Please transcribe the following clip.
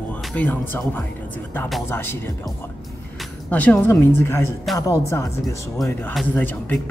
非常招牌的这个大爆炸系列表款。那先从这个名字开始，大爆炸这个所谓的，它是在讲 Big。